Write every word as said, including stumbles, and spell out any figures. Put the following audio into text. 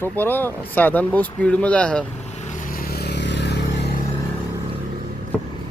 પર સાધન બહુ સ્પીડમાં જાય છે.